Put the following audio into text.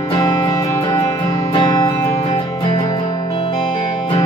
(no speech)